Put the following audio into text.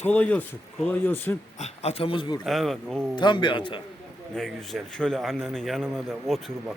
Kolay gelsin. Kolay gelsin. Atamız burada. Evet. Oo. Tam bir ata. Ne güzel. Şöyle annenin yanına da otur bak.